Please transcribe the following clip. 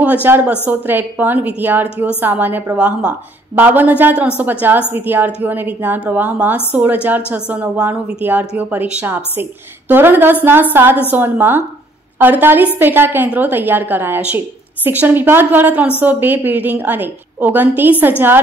9253 વિદ્યાર્થીઓ સામાન્ય પ્રવાહમાં, 52,350 વિદ્યાર્થીઓ અને વિજ્ઞાન પ્રવાહમાં 16,699 વિદ્યાર્થીઓ પરીક્ષા આપશે. ધોરણ 10ના 7 ઝોનમાં 48 પેટા કેન્દ્રો તૈયાર કરાયા છે. શિક્ષણ વિભાગ દ્વારા 302 બિલ્ડિંગ અને 29,000.